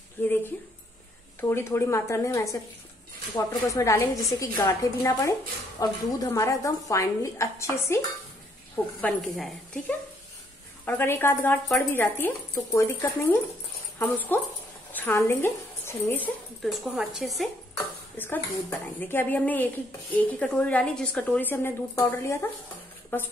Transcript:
ये देखिए थोड़ी थोड़ी मात्रा में हम ऐसे वाटर को इसमें डालेंगे जिससे कि गांठें भी ना पड़े और दूध हमारा एकदम फाइनली अच्छे से बन के जाए, ठीक है। और अगर एक आध गांठ पड़ भी जाती है तो कोई दिक्कत नहीं है, हम उसको छान लेंगे छन्नी से। तो इसको हम अच्छे से इसका दूध बनाएंगे। देखिए अभी हमने एक ही कटोरी डाली, जिस कटोरी से हमने दूध पाउडर लिया था बस।